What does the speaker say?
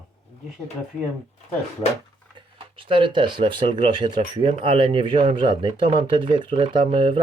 Dzisiaj trafiłem Teslę. 4 Tesle w Selgrosie trafiłem, ale nie wziąłem żadnej. To mam te dwie, które tam w